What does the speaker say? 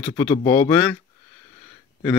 To put the bulb in, and